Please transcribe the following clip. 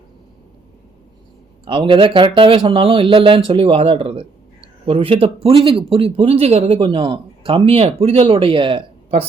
அவங்க எதாவது கரெக்டாகவே சொன்னாலும் இல்லை இல்லைன்னு சொல்லி வாதாடுறது. ஒரு விஷயத்தை புரிஞ்சுக்கிறது கொஞ்சம் கம்மியாக, புரிதலுடைய.